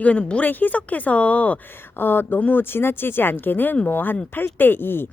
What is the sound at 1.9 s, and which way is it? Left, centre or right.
Speech, left.